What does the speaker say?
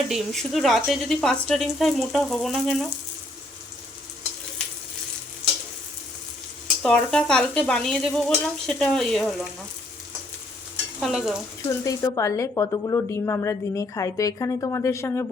ডিম শুধু রাতে যদি 5টা ডিম খাই মোটা হবো না কেন? তড়কা কালকে বানিয়ে দেবো বললাম, সেটা ইয়ে হলো না। ফেলে দাও। শুনতেই তো পারলে কতগুলো ডিম আমরা দিনে খাই। তো এখানে তোমাদের সঙ্গে।